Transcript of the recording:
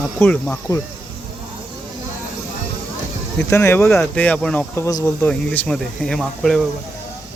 माकुळ माकुळ. मित्रांनो, हे बघा, ते आपण ऑक्टोपस बोलतो इंग्लिशमध्ये, हे माकुळ आहे बघा.